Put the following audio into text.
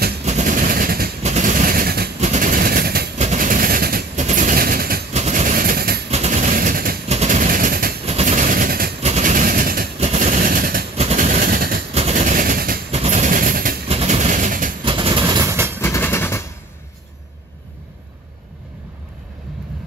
(no speech)